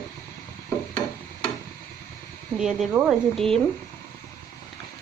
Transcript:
দিয়ে দেব এই যে ডিম।